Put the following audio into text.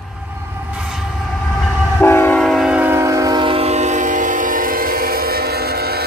(no speech)